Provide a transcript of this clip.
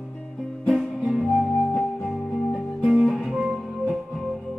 (no speech)